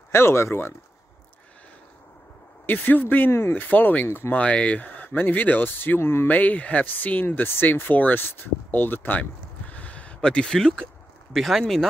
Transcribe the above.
Hello everyone! If you've been following my many videos, you may have seen the same forest all the time. But if you look behind me now,